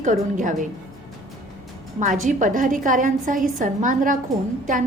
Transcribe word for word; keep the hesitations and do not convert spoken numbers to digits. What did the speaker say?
करून घ्यावे. माजी पदाधिकाऱ्यांचाही सन्मान राखून त्यांना.